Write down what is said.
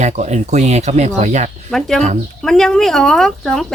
ยายก็คุยยังไงครับแม่ขออนุญาต มันจะ ถาม มันยังไม่ออก